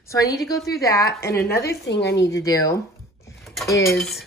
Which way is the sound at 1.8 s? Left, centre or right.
Left.